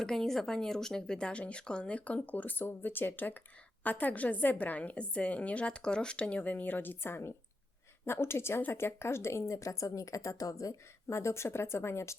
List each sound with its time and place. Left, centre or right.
0.0 s a woman's voice: centre; by 12.1 s left